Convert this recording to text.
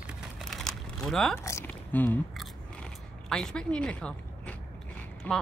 Oder? Mhm. Eigentlich schmecken die lecker. Aber